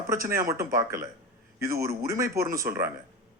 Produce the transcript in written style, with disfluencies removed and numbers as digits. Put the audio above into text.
பிரச்சனையா மட்டும் பார்க்கல, இது ஒரு உரிமை போர்னு சொல்றாங்க.